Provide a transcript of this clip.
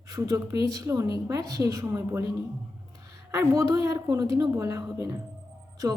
সুযোগ পেয়েছিল অনেকবার, সেই সময় বলেনি, আর বোধহয় আর কোনোদিনও বলা হবে না। চোখ।